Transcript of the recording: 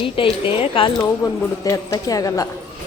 Heat ಐತೆ, ಕಾಲು ನೋವು ಬಂದ್ಬಿಡುತ್ತೆ, ಹತ್ತಕ್ಕೆ ಆಗಲ್ಲ.